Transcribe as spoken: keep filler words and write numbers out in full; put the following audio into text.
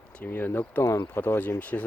지금 이 넉동은 포도 지금 시설.